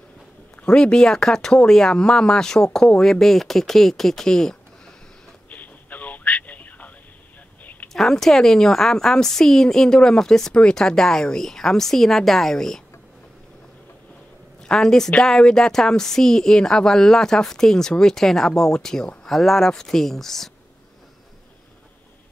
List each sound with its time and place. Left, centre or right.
0.6 s a woman's voice: centre
5.5 s a sound: left
7.9 s a woman's voice: centre
14.6 s a woman's voice: centre